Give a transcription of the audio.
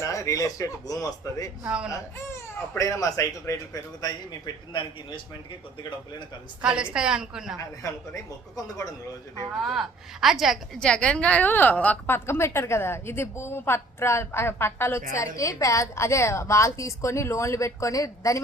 Real estate భూమి వస్తుంది. అప్పుడైనా మా సైట్ల రేట్లు పెరుగుతాయి, మేము పెట్టిన దానికి ఇన్వెస్ట్మెంట్ కి కొద్దిగా డబ్బులైనా కలుస్తాయి కలుస్తాయి అనుకున్నాం. అని అనుకుని మొక్కుకుంది కూడా రోజు దేవుడికి. ఆ జగన్ గారు ఒక పథకం పెట్టారు కదా, ఇది భూమి పట్టాలు వచ్చేసరికి అదే వాళ్ళు తీసుకొని లోన్లు పెట్టుకొని దాని.